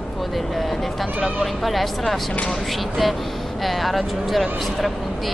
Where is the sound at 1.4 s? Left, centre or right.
Centre.